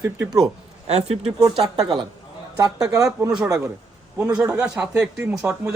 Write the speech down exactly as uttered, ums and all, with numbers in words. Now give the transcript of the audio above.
Fifty pro, F fifty pro চারটা colour, চারটা colour পনেরোশো টাকা করে, পনেরোশো টাকা। সাথে একটি শর্ট মোজা।